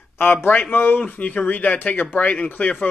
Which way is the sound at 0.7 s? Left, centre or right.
Left.